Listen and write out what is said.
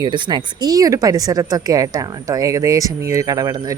ഈ ഒരു സ്നാക്സ് ഈ ഒരു പരിസരത്തൊക്കെ ആയിട്ടാണ് കേട്ടോ ഏകദേശം ഈ ഒരു കട വരുന്നത്.